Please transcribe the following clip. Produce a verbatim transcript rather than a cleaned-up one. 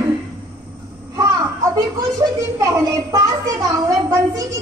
हाँ, अभी कुछ ही दिन पहले पास के गांव में बंसी की।